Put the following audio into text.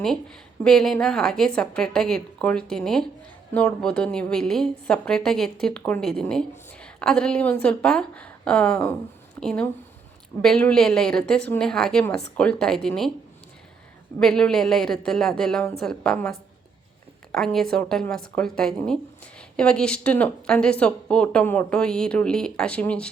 ಬೇಳೆನ ಹಾಗೆ ಸಪ್ರೇಟಾಗಿ ಇಟ್ಕೊಳ್ತೀನಿ. ನೋಡ್ಬೋದು ನೀವು ಇಲ್ಲಿ ಸಪ್ರೇಟಾಗಿ ಎತ್ತಿಟ್ಕೊಂಡಿದ್ದೀನಿ. ಅದರಲ್ಲಿ ಒಂದು ಸ್ವಲ್ಪ ಏನು ಬೆಳ್ಳುಳ್ಳಿ ಎಲ್ಲ ಇರುತ್ತೆ, ಸುಮ್ಮನೆ ಹಾಗೆ ಮಸ್ಕೊಳ್ತಾ ಇದ್ದೀನಿ. ಬೆಳ್ಳುಳ್ಳಿ ಎಲ್ಲ ಇರುತ್ತಲ್ಲ, ಅದೆಲ್ಲ ಒಂದು ಸ್ವಲ್ಪ ಹಂಗೆ ಸೌಟಲ್ಲಿ ಮಸ್ಕೊಳ್ತಾ ಇದ್ದೀನಿ. ಇವಾಗ ಇಷ್ಟನ್ನು ಅಂದರೆ ಸೊಪ್ಪು, ಟೊಮೊಟೊ, ಈರುಳ್ಳಿ, ಹಸಿಮೆಣ್ಸಿನ್ಕಾಯಿ.